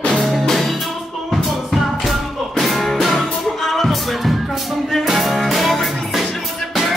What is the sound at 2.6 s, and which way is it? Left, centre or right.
Music, centre.